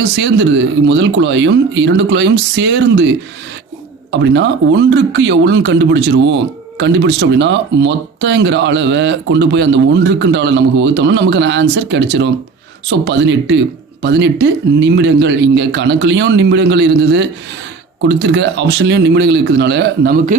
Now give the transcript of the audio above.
சேர்ந்துருது. முதல் குழாயும் இரண்டு குழாயும் சேர்ந்து அப்படின்னா ஒன்றுக்கு எவ்வளோன்னு கண்டுபிடிச்சிருவோம். கண்டுபிடிச்சிட்டோம் அப்படின்னா மொத்தங்கிற அளவை கொண்டு போய் அந்த ஒன்றுக்குன்ற அளவை நமக்கு வகுத்தோம்னா நமக்கான ஆன்சர் கிடைச்சிரும். ஸோ 18 நிமிடங்கள். இங்கே கணக்குலேயும் நிமிடங்கள் இருந்தது, கொடுத்துருக்கிற ஆப்ஷன்லேயும் நிமிடங்கள் இருக்கிறதுனால நமக்கு.